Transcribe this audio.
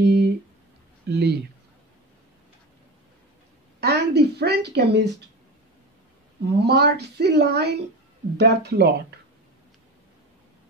And the French chemist Marcellin Berthelot.